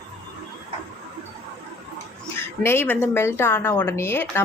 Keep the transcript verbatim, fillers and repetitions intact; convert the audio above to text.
நெய் வந்து மெல்ட் ஆன உடனே.